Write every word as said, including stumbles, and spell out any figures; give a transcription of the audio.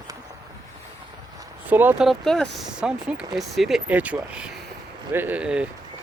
Sol alt tarafta Samsung S yedi Edge var. Ve e,